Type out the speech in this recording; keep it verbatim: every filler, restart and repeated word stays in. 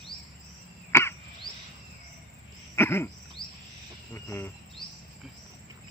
อื้อหือ